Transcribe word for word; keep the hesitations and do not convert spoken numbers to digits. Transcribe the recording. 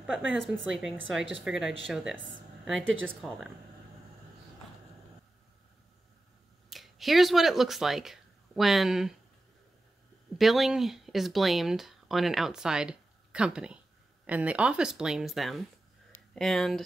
But my husband's sleeping, so I just figured I'd show this. And I did just call them. Here's what it looks like when billing is blamed on an outside company and the office blames them. And